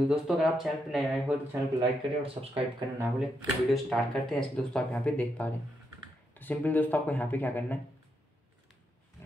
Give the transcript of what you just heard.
दोस्तों अगर आप चैनल पर नए आए हो तो चैनल को लाइक करें और सब्सक्राइब करना ना भूलें। तो वीडियो स्टार्ट करते हैं। ऐसे दोस्तों आप यहाँ पे देख पा रहे हैं। तो सिंपल दोस्तों आपको यहाँ पे क्या करना है,